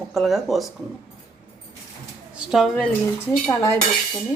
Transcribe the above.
ముక్కలుగా కోసుకుందాం. స్టవ్ వెలిగించి కళాయి పెట్టుకుని.